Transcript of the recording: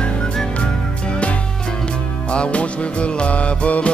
I once lived the life of